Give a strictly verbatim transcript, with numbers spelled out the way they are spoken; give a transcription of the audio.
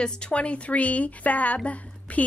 Is twenty-three Fab P.